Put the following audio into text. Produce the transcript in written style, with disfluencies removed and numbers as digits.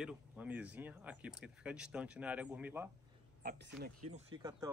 Uma mesinha aqui, porque fica distante, né? A área gourmet lá, a piscina aqui não fica tão.